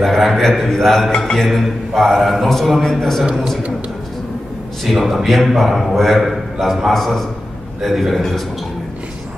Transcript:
La gran creatividad que tienen para no solamente hacer música, muchachos, sino también para mover las masas de diferentes continentes.